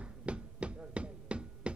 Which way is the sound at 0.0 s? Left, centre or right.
Right.